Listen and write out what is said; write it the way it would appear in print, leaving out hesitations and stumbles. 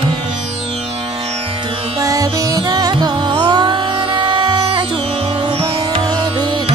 तुम बिन कौन, तुम बिन।